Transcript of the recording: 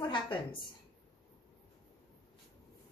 What happens.